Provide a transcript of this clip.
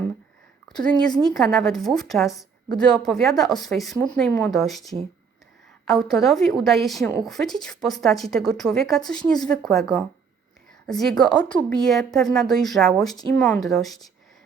Który nie znika nawet wówczas, gdy opowiada o swej smutnej młodości. Autorowi udaje się uchwycić w postaci tego człowieka coś niezwykłego. Z jego oczu bije pewna dojrzałość i mądrość.